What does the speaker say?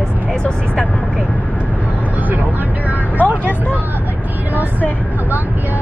Eso sí está como que... Oh, ya está. No sé.